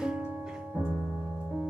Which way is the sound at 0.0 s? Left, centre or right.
Centre.